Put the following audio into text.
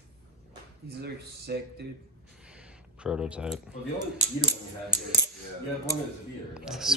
These are sick, dude. Prototype. Well, the only beater one you have is you have one that is a beater.